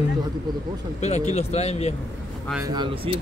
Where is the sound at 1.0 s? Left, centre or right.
Left.